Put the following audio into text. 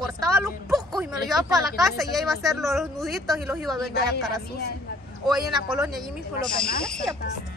Cortaba los pocos y me los llevaba para la casa y ya iba a hacer los nuditos y los iba a vender a Cara Sucia. O ahí en la colonia, allí mismo los vendía. Pues.